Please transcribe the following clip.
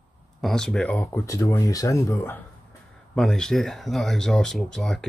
That's a bit awkward to do on your send, but managed it. That exhaust looks like